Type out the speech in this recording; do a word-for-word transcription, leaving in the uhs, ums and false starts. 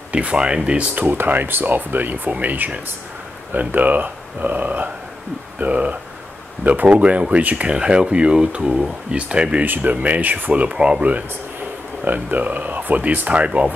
Define these two types of the informations, and uh, uh, the the program which can help you to establish the mesh for the problems, and uh, for this type of.